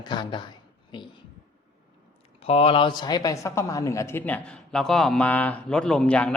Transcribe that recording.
ข้างได้นี่ พอเราใช้ไปสักประมาณ1อาทิตย์เนี่ยเราก็มาลดลมยาง